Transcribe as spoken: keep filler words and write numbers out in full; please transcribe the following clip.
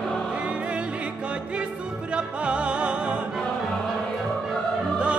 Ti kaj ti supra.